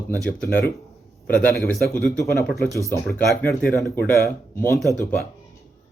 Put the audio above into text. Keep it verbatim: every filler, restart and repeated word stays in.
చెప్తున్నారు. ప్రధానంగా విశాఖ హుదూద్ తుఫాన్ అప్పట్లో చూస్తాం. ఇప్పుడు కాకినాడ తీరాన్ని కూడా మోంథా తుఫాన్.